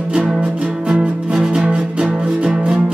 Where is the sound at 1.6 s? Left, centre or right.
Right.